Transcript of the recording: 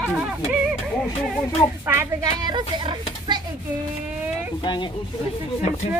Usuk usuk. Pak tukang resik-resik iki. Tukange usuk.